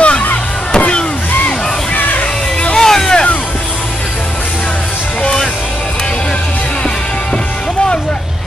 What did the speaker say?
Come on, Rep!